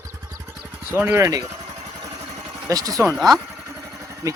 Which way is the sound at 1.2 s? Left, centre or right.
Right.